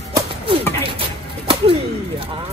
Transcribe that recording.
Ui.